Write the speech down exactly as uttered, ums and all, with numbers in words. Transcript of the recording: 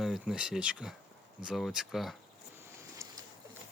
Навіть насічка заводська.